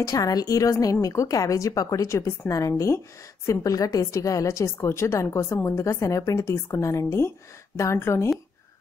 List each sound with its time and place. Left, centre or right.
0.0 s a woman's voice: left